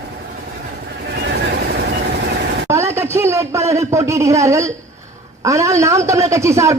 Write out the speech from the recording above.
பல கட்சியின் வேட்பாளர்கள் போட்டியிடுகிறார்கள். ஆனால் நாம் தமிழர் கட்சி சார்பாக.